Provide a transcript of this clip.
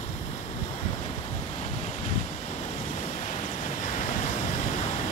(no speech)